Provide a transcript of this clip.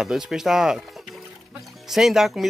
Doido, esse peixe tá sem dar comida.